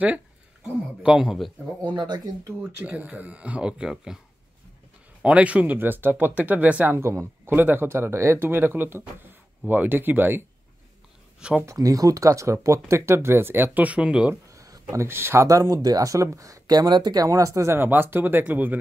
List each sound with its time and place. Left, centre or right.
1.0 s a man's voice: centre
1.9 s speech: right
2.8 s speech: centre
5.2 s speech: centre
7.0 s speech: right
11.3 s speech: centre
11.6 s speech: right; by 14.3 s centre
14.5 s a sound: right
15.4 s speech: right